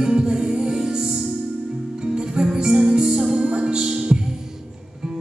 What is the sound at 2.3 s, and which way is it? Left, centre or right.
Music, centre.